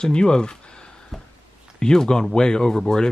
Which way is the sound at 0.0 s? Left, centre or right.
Centre.